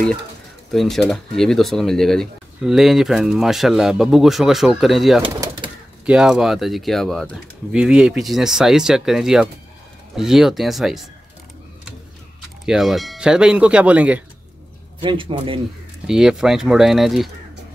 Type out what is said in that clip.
है, तो इंशाल्लाह ये भी दोस्तों को मिल जाएगा जी। लें जी फ्रेंड, माशाल्लाह बब्बू गोशों का शौक करें जी आप, क्या बात है जी, क्या बात है। VVIP चीज़ें, साइज़ चेक करें जी आप, ये होते हैं साइज़, क्या बात। शायद भाई इनको क्या बोलेंगे? French modern. ये फ्रेंच मॉडर्न है जी।